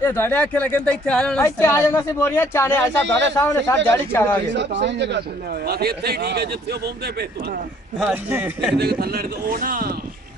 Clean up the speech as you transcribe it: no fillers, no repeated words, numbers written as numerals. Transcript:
ایہہ تہاڈے آکھے لگن تے ایتھے آ جانا۔ ایتھے آ جانا سی، بوریاں چانے، ایسا تہاڈے سامنے سب دیہاڑی چاواں گے۔ بس ایتھے ہی ٹھیک ہے، جتھے اوہ بہندے پئے تہانوں۔ ہاں جی۔ کتے تھلے تے اوہ نا۔